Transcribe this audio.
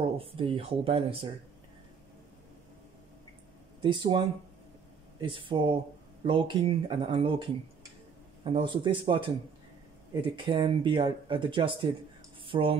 Of the whole balancer. This one is for locking and unlocking, and also this button, it can be adjusted from